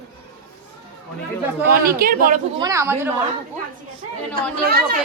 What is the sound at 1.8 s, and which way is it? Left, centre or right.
Speech, right.